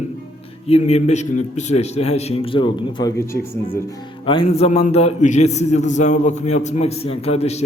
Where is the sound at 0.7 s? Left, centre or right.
Left.